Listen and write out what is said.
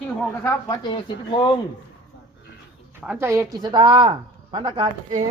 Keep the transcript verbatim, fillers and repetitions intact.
ที่หกนะครับพันจ่าเอกสิทธิพงศ์ พันจ่าเอกกฤษดาพันอากาศเอก